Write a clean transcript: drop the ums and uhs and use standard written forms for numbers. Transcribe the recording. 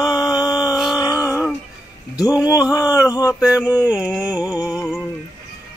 ধুমুহাৰ সতে মোৰ।